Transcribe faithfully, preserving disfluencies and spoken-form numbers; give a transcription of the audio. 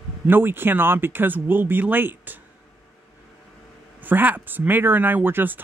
No, we cannot because we'll be late. Perhaps Mater and I were just